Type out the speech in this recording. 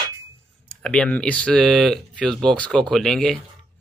अभी हम इस फ्यूज़ बॉक्स को खोलेंगे।